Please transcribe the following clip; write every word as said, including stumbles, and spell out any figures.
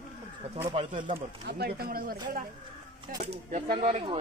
പച്ചമുളക് പഴുത്തെല്ലാം പറിക്കും. പഴുത്ത മുളക് പറിക്കാം.